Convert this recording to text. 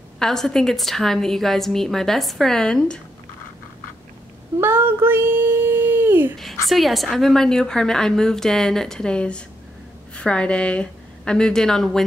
I also think it's time that you guys meet my best friend, Mowgli. So yes, I'm in my new apartment. I moved in, today's Friday. I moved in on